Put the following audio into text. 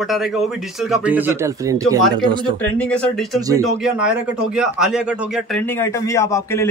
रहेगा, वो भी डिजिटल का प्रिंट है। डिजिटल प्रिंट जो मार्केट में जो ट्रेंडिंग है sir, digital print हो गया, नायरा कट हो गया, आलिया कट हो गया, ट्रेंडिंग आइटम ही आप आपके लिए।